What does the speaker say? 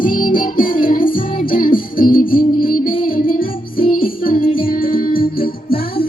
જઈને કર્યા સાજા, એ ઢીંગલી બેન લપસી પડ્યા. બાગ.